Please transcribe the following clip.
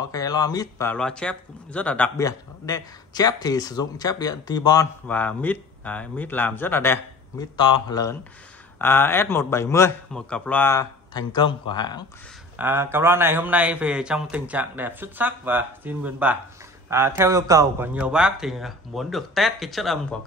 Cái loa mid và loa chép cũng rất là đặc biệt. Chép thì sử dụng chép điện T-bone và mid. Đấy, mid làm rất là đẹp, mid to lớn. S170, một cặp loa thành công của hãng. Cặp loa này hôm nay về trong tình trạng đẹp xuất sắc và zin nguyên bản. Theo yêu cầu của nhiều bác thì muốn được test cái chất âm của.